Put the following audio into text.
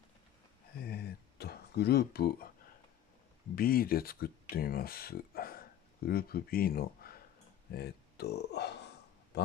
グループ B で作ってみます。グループ B の、